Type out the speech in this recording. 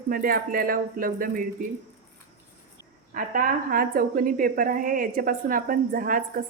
मध्ये आपल्याला उपलब्ध मिळतील. आता हा चौकोनी पेपर आहे, याच्यापासून आपण जहाज कसं